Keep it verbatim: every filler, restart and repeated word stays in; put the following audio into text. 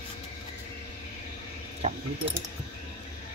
ចាំនេះទៀត។